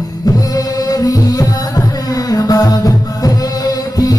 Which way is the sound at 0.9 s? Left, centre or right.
Left.